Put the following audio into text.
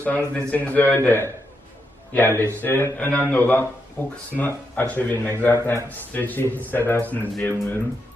Dizinizi öyle yerleştirin. Önemli olan bu kısmı açabilmek. Zaten stretch'i hissedersiniz diye umuyorum.